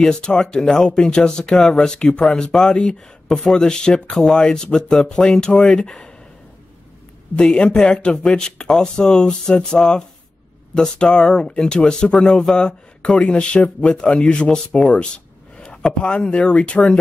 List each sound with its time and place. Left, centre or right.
0.0 s speech: centre
7.3 s speech: centre